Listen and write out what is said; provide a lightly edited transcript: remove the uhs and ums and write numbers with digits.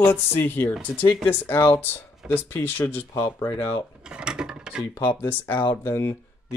Let's see here. To take this out, this piece should just pop right out. So you pop this out, then